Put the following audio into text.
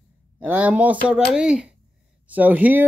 And I am also ready. So here.